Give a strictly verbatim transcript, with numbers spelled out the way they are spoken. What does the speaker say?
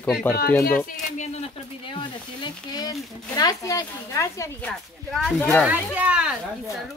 Compartiendo. Siguen viendo nuestros videos, decirles que gracias y gracias y gracias. Y gracias. Gracias. Y salud.